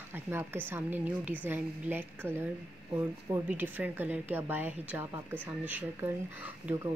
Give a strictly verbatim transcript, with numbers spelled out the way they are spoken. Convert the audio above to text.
आज मैं आपके सामने new design black colour और और भी डिफरेंट कलर के अबाया हिजाब आपके सामने शेयर कर रही हूँ, जो कि।